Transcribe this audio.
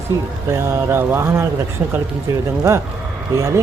వాహనాలకు రక్షణ కల్పించే విధంగా వేయాలి.